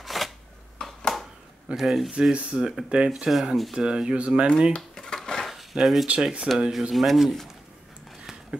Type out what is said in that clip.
Okay, this adapter and user manual. Let me check the user manual.